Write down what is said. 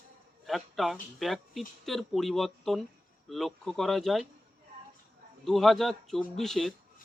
একটা ব্যক্তিত্বের পরিবর্তন লক্ষ্য করা যায়। 2024-এর।